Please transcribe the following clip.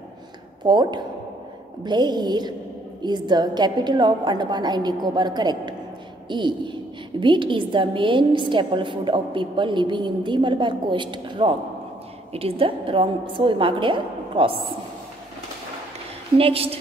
Port Blair is the capital of Andaman and Nicobar. Correct. E. Wheat is the main staple food of people living in the Malabar coast. Wrong. It is the wrong. So we marked a cross. Next.